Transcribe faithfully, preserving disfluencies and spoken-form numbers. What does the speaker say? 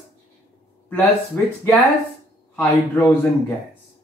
plus which gas? Hydrogen gas.